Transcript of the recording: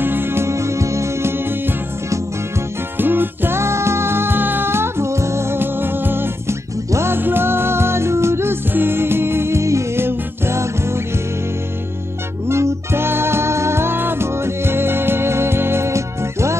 Utamon, waglo nudusi, utamone, utamone.